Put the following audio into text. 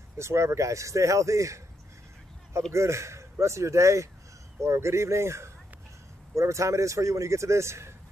Just wherever, guys. Stay healthy. Have a good rest of your day or a good evening, whatever time it is for you when you get to this.